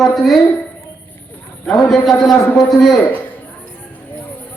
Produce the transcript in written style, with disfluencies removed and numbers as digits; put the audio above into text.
ಮಾಡ್ತೀವಿ, ನಮಗೆ ಬೇಕಾದನ್ನ ಆರಿಸ್ಕೊಳ್ತೀವಿ.